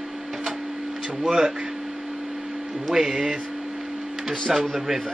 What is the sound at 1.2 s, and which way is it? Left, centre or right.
Speech, right.